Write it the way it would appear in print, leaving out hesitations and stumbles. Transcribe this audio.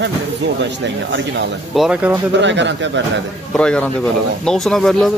Hamma zo'rdan ishlangan, originali. Bularga garantiya beriladi? Bir oy garantiya beriladi. Bir oy garantiya beriladi. Novsina beriladi.